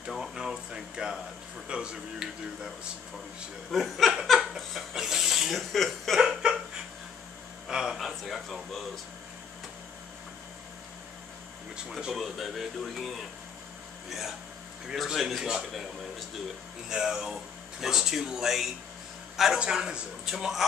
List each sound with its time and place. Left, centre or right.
0.2 s a sound: centre
1.7 s speech: centre
3.7 s speech: centre
4.3 s laughter: centre
6.1 s laughter: centre
7.6 s a sound: centre
8.1 s a sound: centre
12.2 s speech: centre
15.0 s speech: centre
16.9 s a man's voice: centre